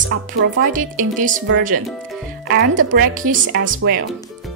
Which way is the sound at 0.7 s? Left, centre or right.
Right.